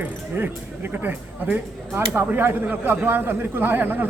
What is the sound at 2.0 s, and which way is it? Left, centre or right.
A man's voice, right.